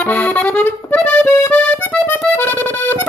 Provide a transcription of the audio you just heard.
(no speech)